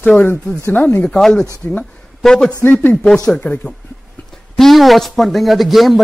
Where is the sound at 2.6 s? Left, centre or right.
Left.